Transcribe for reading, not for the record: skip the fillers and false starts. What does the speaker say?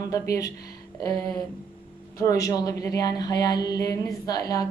Bir proje olabilir. Yani hayallerinizle alakalı.